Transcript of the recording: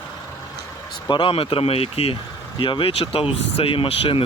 З параметрами, які я вичитав з цієї машини.